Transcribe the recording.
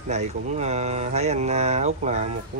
Này cũng thấy anh Út là một.